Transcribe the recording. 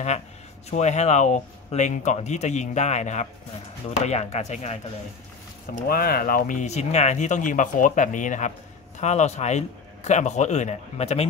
ฮะช่วยให้เราเล็งก่อนที่จะยิงได้นะครับดูตัวอย่างการใช้งานกันเลย สมมุติว่าเรามีชิ้นงานที่ต้องยิงบาร์โค้ดแบบนี้นะครับ ถ้าเราใช้เครื่องอ่านบาร์โค้ดอื่นเนี่ยมันจะไม่